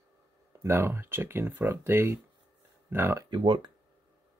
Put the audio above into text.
Now checking for update. Now it worked.